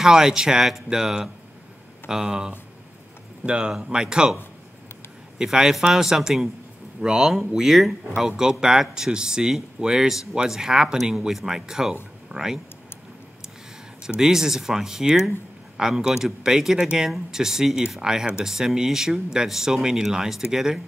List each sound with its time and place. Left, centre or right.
0.0 s speech: centre
5.4 s speech: centre
14.0 s speech: centre